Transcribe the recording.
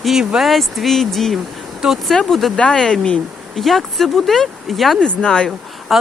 І весь твій дім. То це буде дай амінь. Як це буде, я не знаю.